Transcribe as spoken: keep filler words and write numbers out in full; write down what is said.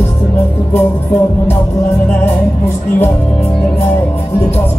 Gisteren gekookt voor een appel en een ei. Ik moest niet wachten in de rij. In de pas.